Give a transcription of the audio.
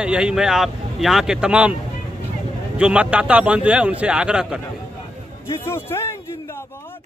यही मैं आप यहाँ के तमाम जो मतदाता बंधु हैं उनसे आग्रह करते हैं। जीशु सिंह जिंदाबाद।